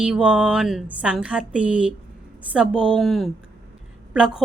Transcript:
วร สังฆาฏิ สบง ประโค